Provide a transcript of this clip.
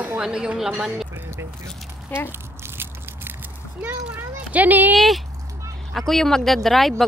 Kung ano yung laman niya. Here. No, I Jenny! Ako yung magdadrive.